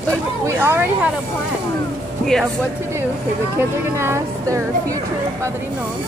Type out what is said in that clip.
We already had a plan of what to do because the kids are gonna ask their future padrinos.